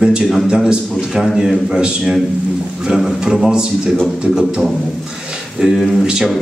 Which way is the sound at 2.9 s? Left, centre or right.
Centre.